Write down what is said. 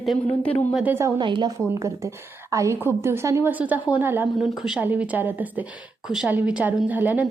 म्हणून ती रूममध्ये जाऊन आईला फोन करते. आई खूप दिवसांनी वसूचा फोन आला म्हणून खुशाली विचारत असते. खुशाली विचारून झाल्यानंतर.